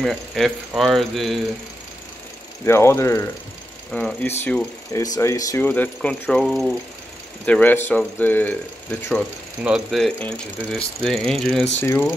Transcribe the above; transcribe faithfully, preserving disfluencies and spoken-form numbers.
F R the the other uh, E C U. It's a E C U that control the rest of the, the truck, not the engine. This is the engine E C U.